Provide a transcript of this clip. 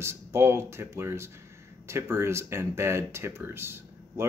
Ball tipplers, tippers, and bad tippers.